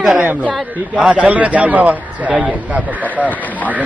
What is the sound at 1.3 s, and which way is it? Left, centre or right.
Speech, right.